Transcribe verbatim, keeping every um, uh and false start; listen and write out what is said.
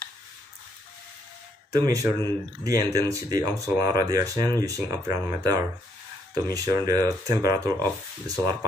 To measure the intensity of solar radiation using a pyranometer. To measure the temperature of the solar.